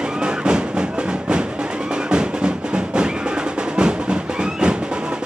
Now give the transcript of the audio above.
(no speech)